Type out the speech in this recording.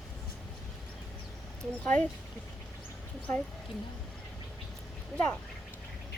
กินไข่ กินไข่ กินได้ จ้ะ